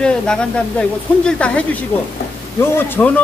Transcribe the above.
나간답니다. 이거 손질 다 해주시고 요 전어.